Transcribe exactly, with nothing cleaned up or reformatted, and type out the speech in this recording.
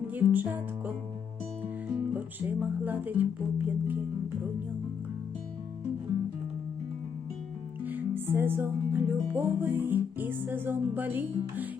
Дівчатко очима гладить пуп'янки бруньок. Сезон любовей і сезон балів.